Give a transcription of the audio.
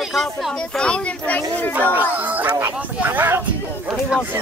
He wants.